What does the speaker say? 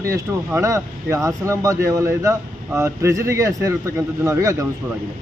ಎಷ್ಟು ಹಣ ಈ ಹಾಸನಾಂಬ ದೇವಾಲಯದ ಟ್ರೆಜರಿಗೆ ಸೇರಿರ್ತಕ್ಕಂಥದ್ದು ನಾವೀಗ ಗಮನಿಸಬಹುದಾಗಿದೆ.